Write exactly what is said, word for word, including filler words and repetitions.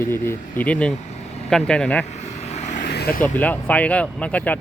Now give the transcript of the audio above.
ดีดีอีกนิดนึง กั้นใจหน่อยนะ จะจบอยู่แล้วไฟก็มันก็จะ